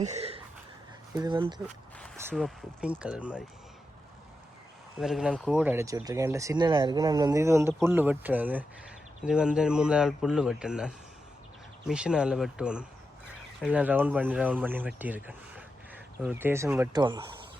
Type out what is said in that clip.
இது வந்து சிவப்பு பிங்க் கலர் மாதிரி. இவருக்கு நான் கூடு அடைச்சி விட்ருக்கேன். இந்த சின்ன இருக்கு. நான் வந்து இது வந்து புல் வெட்டுறேன். இது வந்து 3 நாள் புல் வெட்டேன். நான் மிஷினால் வெட்டணும். எல்லாம் ரவுண்ட் பண்ணி ரவுண்ட் பண்ணி வெட்டியிருக்கேன். ஒரு தேசம் வெட்டணும்.